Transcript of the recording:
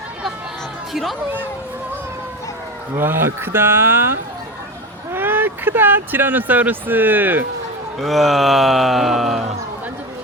이거 티라노. 와, 크다. 아, 크다. 티라노사우루스. 우와. 만져보고.